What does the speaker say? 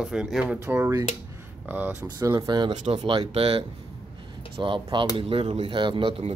In inventory, some ceiling fans and stuff like that. So I'll probably literally have nothing to